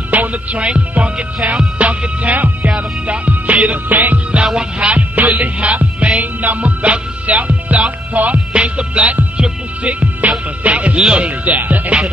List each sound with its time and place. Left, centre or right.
0.1 s music: right
4.6 s music: right
10.6 s speech: right